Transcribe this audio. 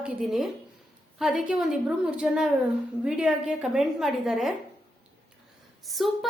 ಹಾಕಿದ್ದೀನಿ. ಅದಕ್ಕೆ ಒಂದಿಬ್ರು ಮೂರು ಜನ ವಿಡಿಯೋಗೆ ಕಮೆಂಟ್ ಮಾಡಿದ್ದಾರೆ, ಸೂಪರ್.